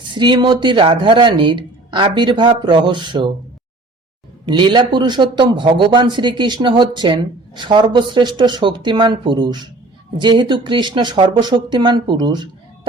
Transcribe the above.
শ্রীমতী রাধারানীর আবির্ভাব রহস্য। লীলা পুরুষোত্তম ভগবান শ্রীকৃষ্ণ হচ্ছেন সর্বশ্রেষ্ঠ শক্তিমান পুরুষ। যেহেতু কৃষ্ণ সর্বশক্তিমান পুরুষ,